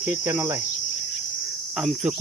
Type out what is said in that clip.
हे चॅनल आहे आमचं.